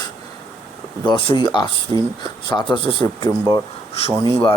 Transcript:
10ই আশ্বিন, 27শে September শনিবার।